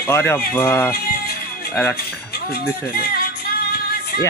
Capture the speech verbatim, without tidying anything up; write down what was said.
अरे अब्बा, अरे दिसायला. ए.